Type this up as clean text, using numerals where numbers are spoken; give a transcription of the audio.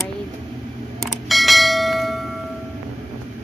(no speech)